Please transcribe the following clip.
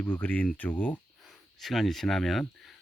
그린 쪽 시간이 지나면.